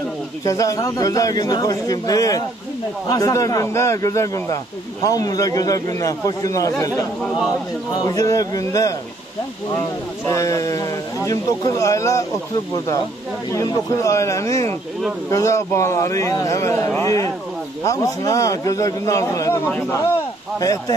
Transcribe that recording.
Gözəl, gözəl gündür, xoş gündür. Gözəl gündə, gözəl gündə. Hamımıza gözəl gündə, xoş günlər arzu edirəm. Bu gözəl gündə 29 ailə oturub burada. 29 ailənin gözəl bağları, nəvələri, hamısına gözəl günlər arzu edirəm. Həyatda.